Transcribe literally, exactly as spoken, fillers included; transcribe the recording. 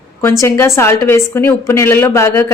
కొంచెంగా సాల్ట్ వేసుకుని ఉప్పు నీళ్ళలో బాగా.